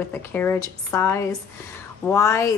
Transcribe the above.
With the carriage size. Why